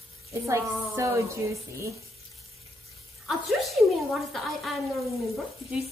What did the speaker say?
It's like so juicy. Juicy mean what is that? I don't remember. Juicy.